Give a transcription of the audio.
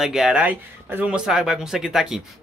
Garai, mas eu vou mostrar a bagunça que tá aqui.